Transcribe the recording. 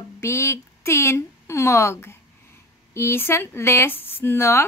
Big tin mug. Isn't this snug?